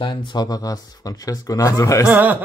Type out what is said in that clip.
Kleinen Zauberers Francesco Naseweis.